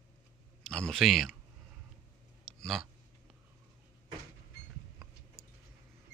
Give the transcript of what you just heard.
何もせんやん。な。